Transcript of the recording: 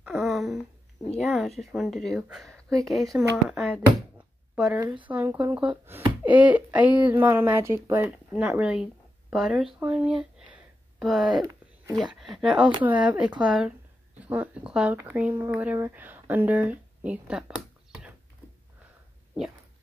Yeah, I just wanted to do quick ASMR. I have this butter slime, quote unquote. I use Monomagic, but not really butter slime yet. But yeah, and I also have a cloud cream or whatever underneath that box. So, yeah.